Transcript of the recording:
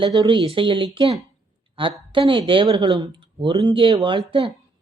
நல்லதொரு இசையளிக்க அத்தனை தேவர்களும் ஒருங்கே வாழ்த்த.